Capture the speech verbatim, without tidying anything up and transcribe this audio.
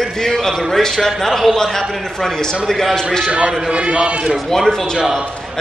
Good view of the racetrack. Not a whole lot happening in front of you. Some of the guys raced your hard. I know Eddie Hoffman did a wonderful job.